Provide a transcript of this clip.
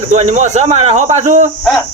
ધ્વનિમાં છે મારા હો પાછું. હા.